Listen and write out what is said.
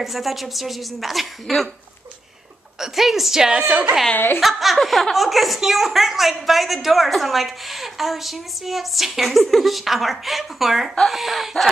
Because I thought you were upstairs using the bathroom. Yep. Thanks, Jess. Okay. Well, because you weren't like by the door, so I'm like, oh, she must be upstairs in the shower or.